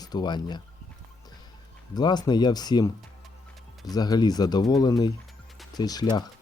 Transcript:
Користування. Власне, я всім взагалі задоволений. Цей шлях.